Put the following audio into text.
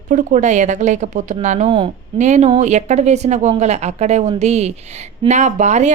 ఎప్పుడు కూడా ఎదగలేకపోతున్నాను. నేను ఎక్కడ వేసిన గొంగళ అక్కడే ఉంది. నా భార్య.